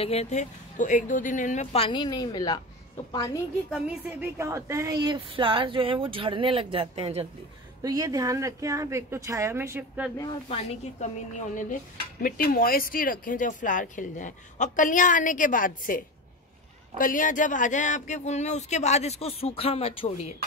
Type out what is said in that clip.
गए थे तो 1-2 दिन इनमें पानी नहीं मिला, तो पानी की कमी से भी क्या होता है, ये फ्लावर जो है वो झड़ने लग जाते हैं जल्दी। तो ये ध्यान रखें आप, एक तो छाया में शिफ्ट कर दें और पानी की कमी नहीं होने दें, मिट्टी मॉइस्ट ही रखें जब फ्लावर खिल जाए। और कलियां आने के बाद से, कलियां जब आ जाएं आपके फूल में, उसके बाद इसको सूखा मत छोड़िए।